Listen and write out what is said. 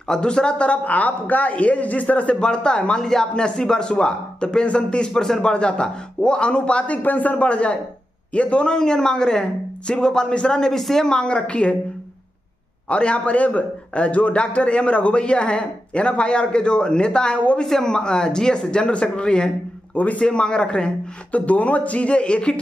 और दूसरा तरफ आपका एज जिस तरह से बढ़ता है, मान लीजिए आपने 80 वर्ष हुआ तो पेंशन 30% बढ़ जाता, वो अनुपातिक पेंशन बढ़ जाए, ये दोनों यूनियन मांग रहे हैं। शिवगोपाल मिश्रा ने भी सेम मांग रखी है। और यहाँ पर जो डॉक्टर एम रघुवैया हैं, NFIR के जो नेता हैं, वो भी same GS general secretary हैं, वो भी सेम मांग रख रहे हैं। तो दोनों चीज़ें एक ही।